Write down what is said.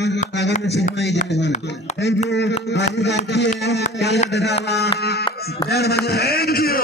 ଆଗାମୀ ଶିଖମା ଏଇ ଜିନିଷ ମାନେ। Thank you. ଆଜି ଏତ୍କି, କାଲକା ଦେଖା ହେବା 1:30 ବଜେ। Thank you.